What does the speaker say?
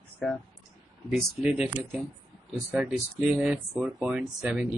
इसका डिस्प्ले देख लेते हैं। तो इसका डिस्प्ले है 4.7।